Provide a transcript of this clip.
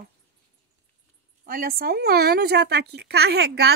Olha só, um ano já tá aqui carregado.